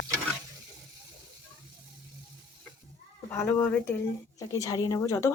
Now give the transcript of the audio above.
ভালোভাবে তেলটাকে ঝারিয়ে নেবো। যত।